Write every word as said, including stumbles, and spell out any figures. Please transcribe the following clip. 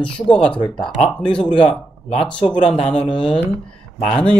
Sugar가 들어있다. 아, 근데 여기서 우리가 lots of란 단어는 많은.